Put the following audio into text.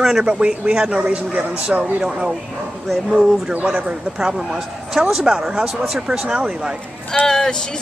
Surrender, but we had no reason given, so we don't know they moved or whatever the problem was. Tell us about her. What's her personality like? She's